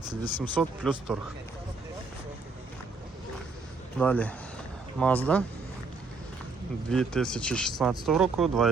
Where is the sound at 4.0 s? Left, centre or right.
Centre.